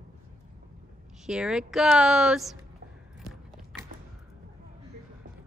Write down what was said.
Here it goes.